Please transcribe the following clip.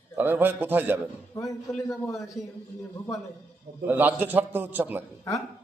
প্রাণের ভয়ে কোথায় যাবেন? ওই চলে যাবো সেই ভোপালে। রাজ্য ছাড়তে হচ্ছে আপনাকে? হ্যাঁ।